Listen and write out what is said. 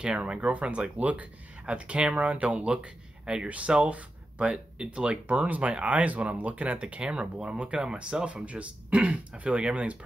Camera. My girlfriend's like, look at the camera, don't look at yourself. But it like burns my eyes when I'm looking at the camera. But when I'm looking at myself, I'm just, I feel like everything's